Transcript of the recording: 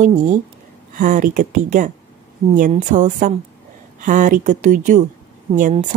二, hari ketiga. 年初三, hari ketujuh. 年初。